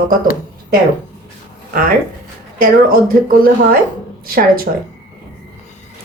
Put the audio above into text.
কত? 13। আর 13-র অর্ধেক করলে হয় 6.5।